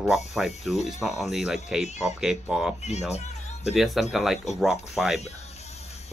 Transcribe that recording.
Rock vibe too. It's not only like K-pop, you know, but there's some kind of like a rock vibe.